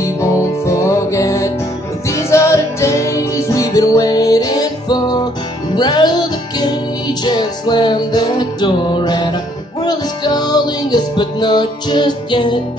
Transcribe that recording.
Won't forget. These are the days we've been waiting for. Rattle the cage and slam the door. And our world is calling us, but not just yet.